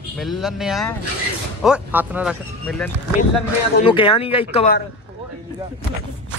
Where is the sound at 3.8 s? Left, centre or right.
Centre.